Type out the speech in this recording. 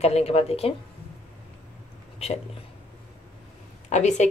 करने के बाद देखिए, चलिए अब इसे।